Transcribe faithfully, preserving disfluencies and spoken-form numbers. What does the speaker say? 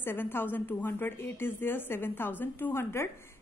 seven thousand two hundred eight is there, seven thousand two hundred.